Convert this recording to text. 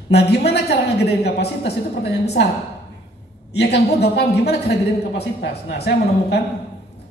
Nah, gimana cara ngegedein kapasitas itu pertanyaan besar. Ya kan, gue gak paham gimana cara gedein kapasitas. Nah, saya menemukan.